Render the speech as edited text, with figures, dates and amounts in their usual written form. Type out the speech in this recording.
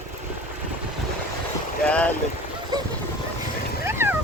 Geldik.